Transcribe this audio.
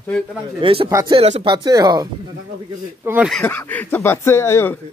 Tenang sih. Sebat sih lah, sebat sih yo. Teman, sebat sih ayo.